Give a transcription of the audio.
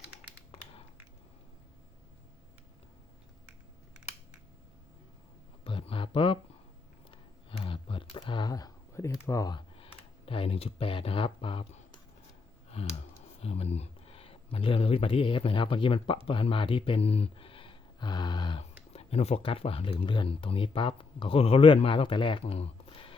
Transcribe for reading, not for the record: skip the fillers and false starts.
เปิดมาปุ๊บ เปิดค่าเปิด F ก็ได้ 1.8 นะครับปั๊บ มันเลื่อนสวิตช์มาที่ F นะครับ เมื่อกี้มันปะมันมาที่เป็น manual focus ว่ะลืมเลื่อนตรงนี้ปั๊บเขาเลื่อนมาตั้งแต่แรก